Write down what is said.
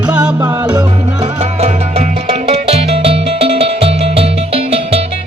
Baba Loknath.